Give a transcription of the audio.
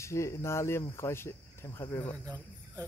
Shi na liam khoi shi themkhat ve bo.